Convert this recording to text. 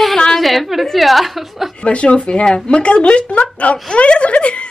جعفرتيها. شوفي ها ما كتبغيش تنقى.